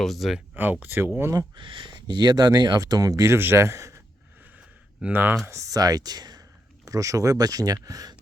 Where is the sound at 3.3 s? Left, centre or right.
Right.